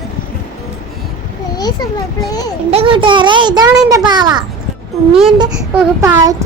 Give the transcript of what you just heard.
Please അമ്മ, please. എന്റെ കൂട്ടുകാരെ, ഇതാണ് എന്റെ പാവ. ഉണ്ണി എന്റെ പാവയ്ക്ക്.